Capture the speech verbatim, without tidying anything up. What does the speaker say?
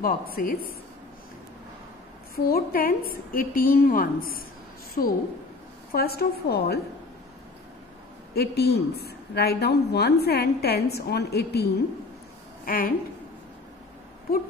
Boxes. Four tens, eighteen ones. So first of all, eighteens. Write down ones and tens on eighteen and put.